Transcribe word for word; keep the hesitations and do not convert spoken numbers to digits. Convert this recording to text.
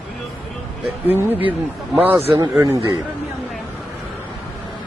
Ve ünlü bir mağazanın önündeyim.